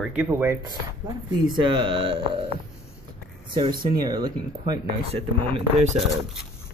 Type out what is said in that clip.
A giveaway. A lot of these Sarracenia are looking quite nice at the moment. There's a